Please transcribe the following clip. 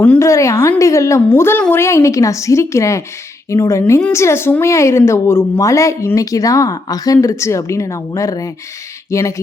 1.5 ஆண்டுகளில் முதல் முறையாக இன்னைக்கு நான் சிரிக்கிறேன். என்னோட நெஞ்சில் சுமையாக இருந்த ஒரு மலை இன்னைக்கு தான் அகன்றுச்சு அப்படின்னு நான் உணர்றேன். எனக்கு.